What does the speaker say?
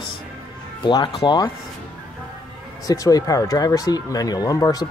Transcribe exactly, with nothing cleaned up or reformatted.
Black cloth, six-way power driver seat, manual lumbar support.